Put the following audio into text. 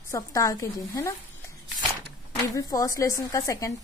सप्ताह के दिन, है ना। ये भी फर्स्ट लेसन का सेकंड।